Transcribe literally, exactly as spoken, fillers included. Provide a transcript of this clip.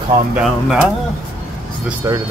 Calm down now. This is the start of